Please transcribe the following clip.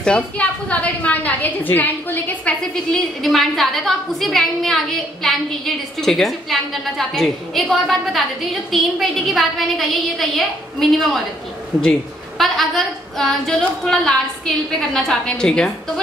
चीज की आपको ज्यादा डिमांड आ रही है, जिस ब्रांड को लेके स्पेसिफिकली डिमांड ज्यादा है, तो आप उसी ब्रांड में आगे प्लान कीजिए, डिस्ट्रीब्यूटरशिप प्लान करना चाहते हैं। एक और बात बता देती हूँ, जो 3 पेटी की बात मैंने कही है, ये कही है मिनिमम ऑर्डर की जी। पर अगर जो लोग थोड़ा लार्ज स्केल पे करना चाहते हैं ठीक है, तो वो